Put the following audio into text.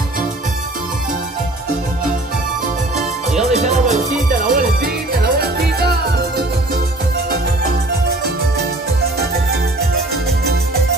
¿Y dónde está la vueltita, la vueltita, la vueltita?